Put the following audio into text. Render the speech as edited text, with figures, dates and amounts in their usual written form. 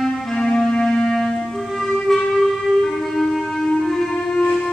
(no speech)